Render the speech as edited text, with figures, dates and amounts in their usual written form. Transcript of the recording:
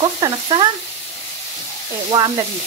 الكفتة نفسها وعامله بيها.